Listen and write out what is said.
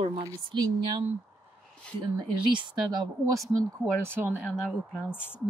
Formade slingan. Den är ristad av Åsmund Kåresson, en av Upplands